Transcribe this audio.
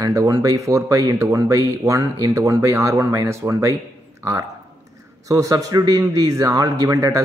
And 1 by 4 pi into 1 by 1 into 1 by R1 minus 1 by R. So substituting these all given data.